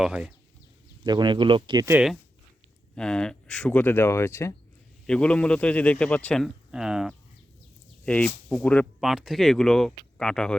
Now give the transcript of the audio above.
হয়। দেখুন, এগুলো কেটে শুকোতে দেওয়া হয়েছে। এগুলো মূলত এই যে দেখতে পাচ্ছেন, এই পুকুরের পাড় থেকে এগুলো কাটা হয়েছে।